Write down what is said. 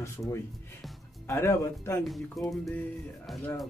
Ntashoboye, ari abatanga igikombe, ari.